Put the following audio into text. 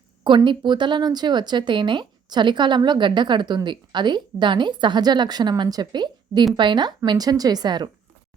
కొన్ని పూతల నుంచి వచ్చే తేనె చలికాలంలో గడ్డ కడుతుంది, అది దాని సహజ లక్షణం అని చెప్పి దీనిపైన మెన్షన్ చేశారు.